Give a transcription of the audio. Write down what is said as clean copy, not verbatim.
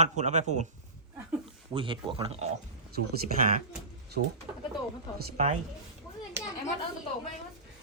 พูนเอาไปพูน อุ้ยเห็ดปวกกำลังออก สูกูสิไปหา สู เอากระโตกมาถอด กูสิไป ไอ้มดเอากระโตกมาไอ้มด